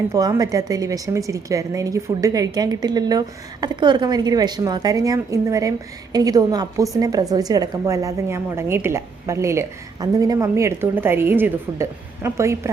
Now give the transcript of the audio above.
പോകാൻ പറ്റാത്തതിൽ വിഷമിച്ചിരിക്കുമായിരുന്നു. എനിക്ക് ഫുഡ് കഴിക്കാൻ കിട്ടില്ലല്ലോ, അതൊക്കെ ഓർക്കുമ്പോൾ എനിക്കൊരു വിഷമമാണ്. കാര്യം ഞാൻ ഇന്ന് വരെയും എനിക്ക് തോന്നുന്നു അപ്പൂസിനെ പ്രസവിച്ച് കിടക്കുമ്പോൾ അല്ലാതെ ഞാൻ മുടങ്ങിയിട്ടില്ല പള്ളിയിൽ. അന്ന് പിന്നെ മമ്മി എടുത്തുകൊണ്ട് തരികയും ചെയ്തു ഫുഡ്. അപ്പോൾ ഈ